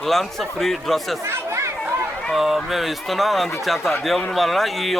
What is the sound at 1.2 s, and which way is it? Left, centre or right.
Chatter, right.